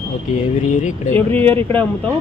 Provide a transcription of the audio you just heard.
Okay, every year ఇక్కడే? Every year ఇక్కడే అమ్ముతాము.